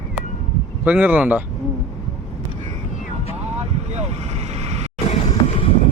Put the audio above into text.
Ring ഇടണുണ്ടോ?